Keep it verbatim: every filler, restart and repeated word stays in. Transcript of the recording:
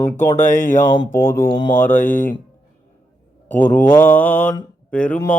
கொடையாம் பொதுமறை குர்ஆன் பெருமா.